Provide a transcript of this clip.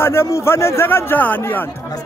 Emuva nenze kanjani kanti?